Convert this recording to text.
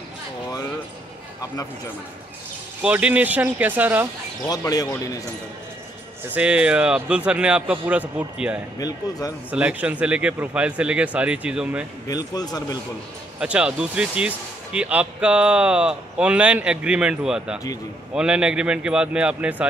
और अपना फ्यूचर बनाएं। कोऑर्डिनेशन कैसा रहा? बहुत बढ़िया कोऑर्डिनेशन सर। जैसे अब्दुल सर ने आपका पूरा सपोर्ट किया है। बिल्कुल सर। सिलेक्शन से लेके प्रोफाइल से लेके सारी चीज़ों में। बिल्कुल सर, बिल्कुल। अच्छा, दूसरी चीज़ कि आपका ऑनलाइन एग्रीमेंट हुआ था। जी जी। ऑनलाइन एग्रीमेंट के बाद में आपने सारी